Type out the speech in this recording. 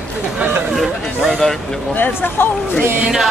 No, the other one. There's a hole in